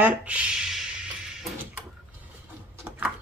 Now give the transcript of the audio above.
Stretch.